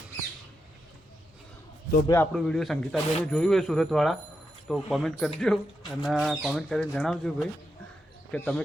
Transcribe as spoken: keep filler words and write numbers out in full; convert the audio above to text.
તો ભાઈ, આપણો વિડીયો સંગીતાબેને જોયું હોય સુરતવાળા, તો કોમેન્ટ કરજો અને કોમેન્ટ કરીને જણાવજો ભાઈ કે તમે.